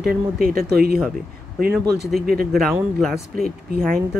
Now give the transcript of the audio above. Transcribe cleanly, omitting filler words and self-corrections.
এটার মধ্যে এটা তৈরি হবে। ওই জন্য বলছে, দেখবি এটা ground glass plate behind the.